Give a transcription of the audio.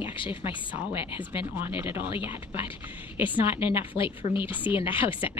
Actually, if my Sawit has been on it at all yet, but it's not enough light for me to see in the house at